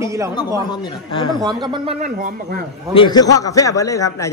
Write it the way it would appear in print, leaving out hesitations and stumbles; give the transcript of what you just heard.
ดีแล้ว มันหอม หอมนี่นะ มันหอมกับมันหอมมากๆ นี่คือคอกาแฟเบิดเลยครับ